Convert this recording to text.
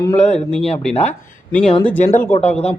இருந்தீங்க அப்படின்னா நீங்கள் வந்து ஜென்ரல் கோட்டாவுக்கு தான்.